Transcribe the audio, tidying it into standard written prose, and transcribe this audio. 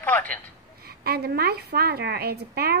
Important. And my father is very.